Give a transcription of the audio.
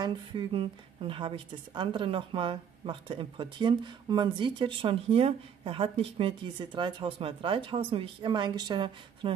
Einfügen, dann habe ich das andere nochmal, macht er importieren und man sieht jetzt schon hier, er hat nicht mehr diese 3000 mal 3000, wie ich immer eingestellt habe, sondern